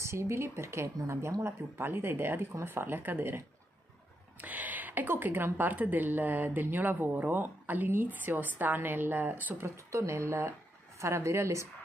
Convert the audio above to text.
Possibili perché non abbiamo la più pallida idea di come farle accadere. Ecco che gran parte del mio lavoro all'inizio sta soprattutto nel far avere alle